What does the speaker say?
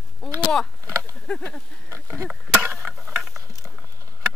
О!